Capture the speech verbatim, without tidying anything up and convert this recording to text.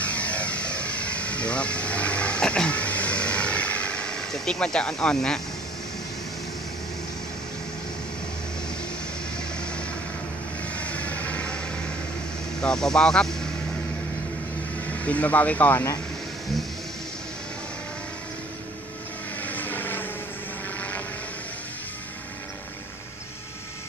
ดูครับ สติ๊กมันจะอ่อนๆนะฮะ ก็เบาๆครับ บินเบาๆไปก่อนนะ